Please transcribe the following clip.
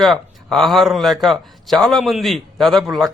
ఆహారం లేక చాలామంది దాదాపు